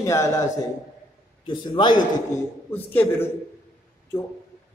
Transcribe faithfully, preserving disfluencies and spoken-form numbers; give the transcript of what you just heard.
न्यायालय से जो सुनवाई होती थी उसके विरुद्ध जो।